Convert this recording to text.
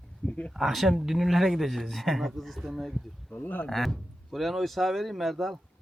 Akşam dünürlere gideceğiz. Buna kız istemeye gidiyor. Vallahi. Buraya oy sağ vereyim Erdal.